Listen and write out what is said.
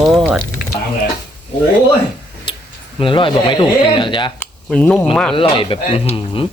ด โอ้ย มันอร่อยบอกไม่ถูกจริงนะจ๊ะ มันนุ่มมาก อร่อยแบบอื้อหือ